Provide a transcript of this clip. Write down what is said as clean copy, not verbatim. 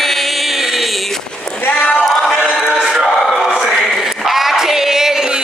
Now I'm in the struggle scene. I can't.